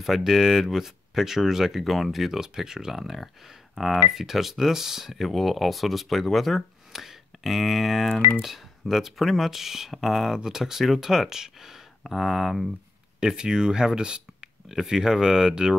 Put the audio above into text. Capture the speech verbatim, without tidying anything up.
If I did with pictures, I could go and view those pictures on there. Uh, if you touch this, it will also display the weather. And that's pretty much uh, the Tuxedo Touch. Um, if you have a if you have a